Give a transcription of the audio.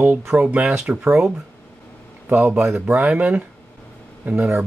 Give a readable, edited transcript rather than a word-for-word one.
Old Probemaster probe, followed by the Brymen, and then our